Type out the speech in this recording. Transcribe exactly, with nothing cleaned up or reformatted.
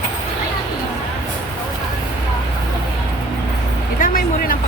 Idamay mo rin ang.